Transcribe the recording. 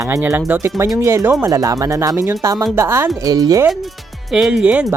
Kailangan niya lang daw tikman yung yelo, malalaman na namin yung tamang daan. Alien? Alien,